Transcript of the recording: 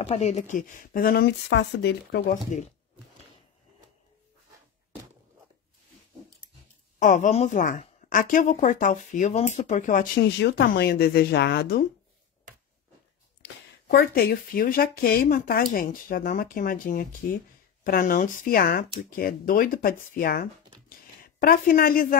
Aparelho aqui, mas eu não me desfaço dele porque eu gosto dele. Ó, vamos lá. Aqui eu vou cortar o fio, vamos supor que eu atingi o tamanho desejado. Cortei o fio, já queima, tá, gente? Já dá uma queimadinha aqui pra não desfiar, porque é doido pra desfiar. Pra finalizar,